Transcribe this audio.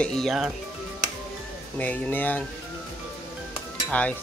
Iyan. Mayo na yan. Ayos.